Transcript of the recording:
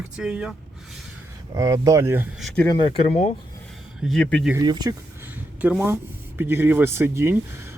Є. Далі шкіряне кермо, є підігрівчик керма, підігріви сидінь.